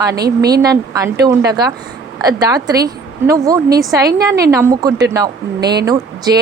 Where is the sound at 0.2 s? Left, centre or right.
Right.